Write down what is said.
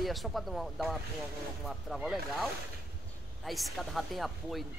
Só para dar uma trava legal. A escada já tem apoio.